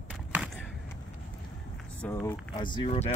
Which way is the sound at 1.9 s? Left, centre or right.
Centre.